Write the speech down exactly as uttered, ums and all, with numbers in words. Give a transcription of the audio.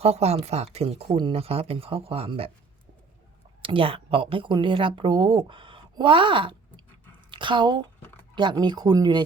ข้อความฝากถึงคุณนะคะ เป็นข้อความแบบ อยากบอกให้คุณได้รับรู้ ว่า เขา อยากมีคุณอยู่ใน